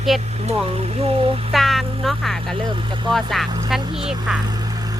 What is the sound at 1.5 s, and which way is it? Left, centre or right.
Vehicle, centre.